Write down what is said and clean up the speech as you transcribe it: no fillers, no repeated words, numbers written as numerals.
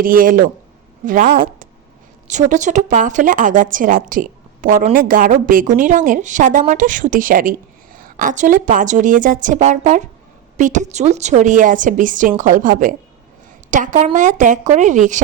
বেরিয়ে এলো। রাত। ছোট ছোট পা ফেলে আগাচ্ছে রাত্রি। পরনে গাঢ় বেগুনি রঙের সাদামাটা সুতি শাড়ি, আঁচলে পা জড়িয়ে যাচ্ছে বারবার। পিঠে চুল ছড়িয়ে আছে বিশৃঙ্খলভাবে। টাকার মায়া ত্যাগ করে রিক্সা।